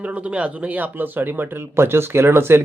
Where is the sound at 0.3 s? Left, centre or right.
Right.